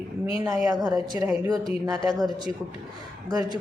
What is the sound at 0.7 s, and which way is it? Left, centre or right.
Speech, centre.